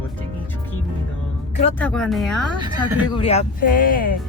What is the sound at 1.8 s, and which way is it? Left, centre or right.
Speech, centre.